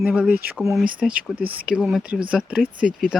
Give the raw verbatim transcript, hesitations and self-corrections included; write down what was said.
Невеличкому містечку, десь кілометрів за тридцять від.